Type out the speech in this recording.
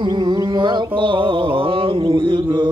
مقام.